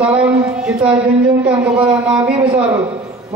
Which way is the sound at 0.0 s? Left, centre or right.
Centre.